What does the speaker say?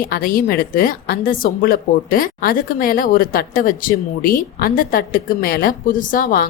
அதையும் எடுத்து அந்த சொம்புல போட்டு அதுக்கு மேல ஒரு தட்டை வச்சு மூடி அந்த தட்டுக்கு மேல புதுசா.